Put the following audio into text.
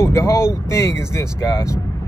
The whole thing is this, guys.